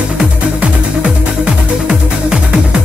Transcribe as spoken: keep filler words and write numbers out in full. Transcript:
(no speech)